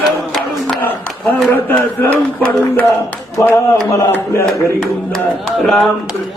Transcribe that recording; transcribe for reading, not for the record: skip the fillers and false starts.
पाडून जा, हा वृद्धाश्रम पाडून जा, बाळा मला आपल्या घरी घेऊन जा. राम.